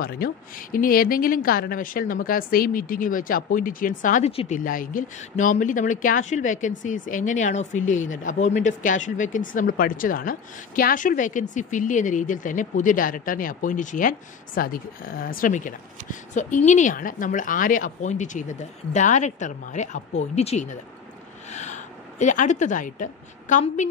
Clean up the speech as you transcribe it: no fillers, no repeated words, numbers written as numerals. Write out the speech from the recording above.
പറഞ്ഞു. ഇനി ഏതെങ്കിലും കാരണവശാൽ നമുക്ക് ആ സെയിം മീറ്റിങ്ങിൽ വെച്ച് അപ്പോയിൻറ്റ് ചെയ്യാൻ സാധിച്ചിട്ടില്ല എങ്കിൽ നോർമലി നമ്മൾ കാഷ്വൽ വേക്കൻസീസ് എങ്ങനെയാണോ ഫില്ല് ചെയ്യുന്നത്, appointment of casual vacancy നമ്മൾ പഠിച്ചതാണ്. Casual vacancy fill ചെയ്യുന്ന രീതിയിൽ തന്നെ പുതിയ ഡയറക്ടറിനെ അപ്പോയിൻറ്റ് ചെയ്യാൻ ശ്രമിക്കണം. സോ ഇങ്ങനെയാണ് നമ്മൾ ആരെ അപ്പോയിൻറ്റ് ചെയ്യുന്നത്? ഡയറക്ടർമാരെ അപ്പോയിൻറ്റ് ചെയ്യുന്നത്. അടുത്തതായിട്ട് കമ്പനി.